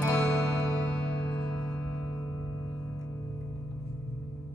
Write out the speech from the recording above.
(no speech)